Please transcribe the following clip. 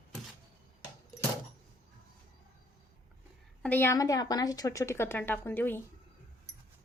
आता यामध्ये आपण अशी छोटी छोटी कतरण टाकून देऊया.